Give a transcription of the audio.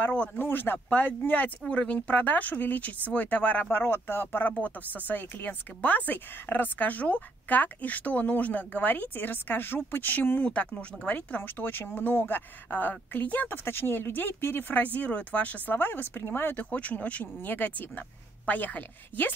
Нужно поднять уровень продаж, увеличить свой товарооборот, поработав со своей клиентской базой. Расскажу, как и что нужно говорить, и расскажу, почему так нужно говорить, потому что очень много клиентов, точнее людей, перефразируют ваши слова и воспринимают их очень-очень негативно. Поехали! Если